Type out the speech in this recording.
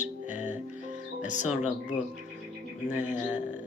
Ve sonra bu.